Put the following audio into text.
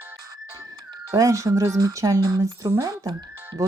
Першим розмічальним інструментом